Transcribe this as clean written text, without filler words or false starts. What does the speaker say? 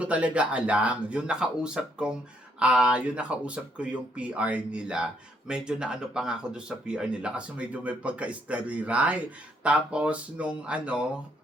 Ko talaga alam. Yung nakausap ko yung PR nila, medyo na ano pa nga ako doon sa PR nila kasi medyo may pagka-istariray. Tapos nung ano,